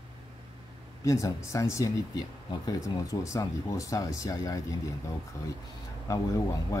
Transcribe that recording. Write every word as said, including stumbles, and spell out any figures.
变成三线一点，哦，可以这么做，上底或稍微下压一点点都可以。那我也往外。